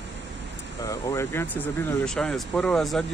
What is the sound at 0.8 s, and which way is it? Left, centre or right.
Speech, centre.